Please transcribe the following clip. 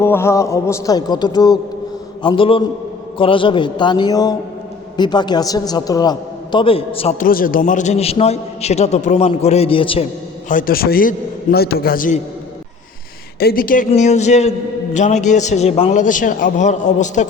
আবহাওয়া অবস্থায় কতটুক আন্দোলন করা যাবে তা নিয়েও বিপাকে আছেন ছাত্ররা। তবে ছাত্র যে দমার জিনিস নয়, সেটা তো প্রমাণ করেই দিয়েছে, হয়তো শহীদ নয়তো গাজী। এইদিকে এক নিউজের জানা গিয়েছে যে বাংলাদেশের আবহাওয়ার অবস্থা।